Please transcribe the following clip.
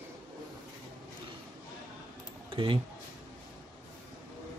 Okay.